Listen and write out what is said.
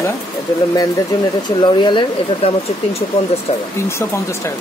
এটা হলো ম্যানদের জন্য, এটা হচ্ছে লরিয়ালের, এটার দাম হচ্ছে 350 টাকা। 350 টাকা।